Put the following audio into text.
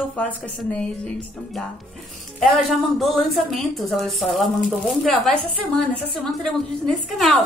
Eu faço com essa Ney, gente? Não dá. Ela já mandou lançamentos, olha só, ela mandou, vamos gravar essa semana teremos vídeo nesse canal.